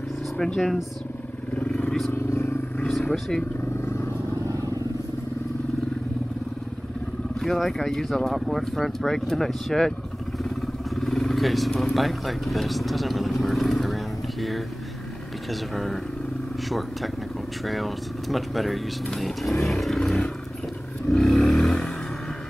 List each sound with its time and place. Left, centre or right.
0.4 s speech: centre
1.5 s vehicle: centre
2.1 s vehicle: left
2.9 s speech: centre
7.3 s speech: centre
11.0 s speech: centre
15.7 s speech: centre
17.6 s speech: centre
21.1 s vehicle: centre